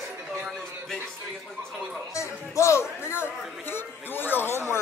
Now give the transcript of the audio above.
Around this bitch, nigga. What you talking about? Hey, bro, nigga, keep doing your homework.